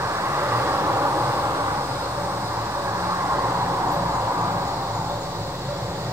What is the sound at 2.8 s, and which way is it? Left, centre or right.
Vehicle, right.